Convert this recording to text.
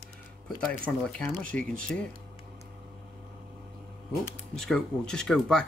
Put that in front of the camera so you can see it. Oh, we'll just go back.